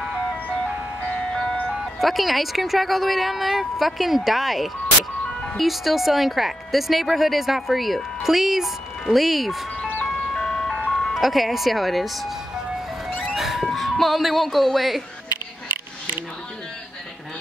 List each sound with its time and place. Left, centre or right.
1.0 s ice cream truck: centre
1.7 s speech: centre
10.0 s ice cream truck: centre
11.1 s speech: centre
13.3 s music: centre